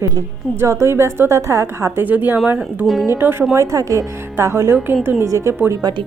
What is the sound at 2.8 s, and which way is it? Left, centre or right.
Speech, centre.